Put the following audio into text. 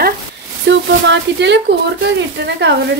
Super മാർക്കറ്റിൽ കൂർക്ക കിട്ടുന്ന കവറിൽ.